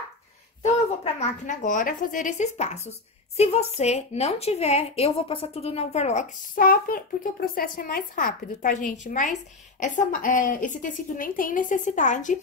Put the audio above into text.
Então, eu vou pra máquina agora fazer esses passos. Se você não tiver, eu vou passar tudo na overlock só porque o processo é mais rápido, tá, gente? Mas esse tecido nem tem necessidade.